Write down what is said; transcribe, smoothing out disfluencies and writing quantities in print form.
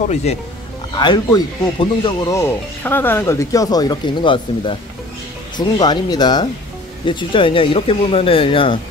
서로 이제 알고 있고 본능적으로 편하다는 걸 느껴서 이렇게 있는 것 같습니다. 죽은 거 아닙니다. 이게 진짜 그냥 이렇게 보면은 그냥.